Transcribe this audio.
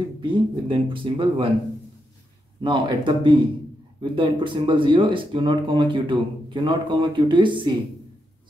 B with the input symbol 1. Now at the B with the input symbol 0 is Q0 comma Q2. Q0 comma Q2 is C.